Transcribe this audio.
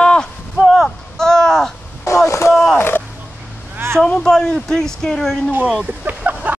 Ah, fuck! Ah, oh my god! Someone buy me the biggest Gatorade in the world.